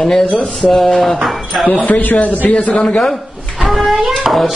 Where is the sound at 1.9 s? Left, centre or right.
Left.